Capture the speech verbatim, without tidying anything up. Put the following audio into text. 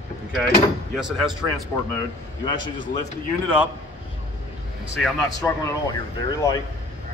Okay, yes, it has transport mode. You actually just lift the unit up. And see, I'm not struggling at all here, very light.